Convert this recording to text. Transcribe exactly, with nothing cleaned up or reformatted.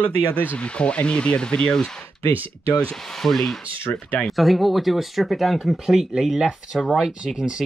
Of the others, if you caught any of the other videos, this does fully strip down. So I think what we'll do is strip it down completely left to right so you can see.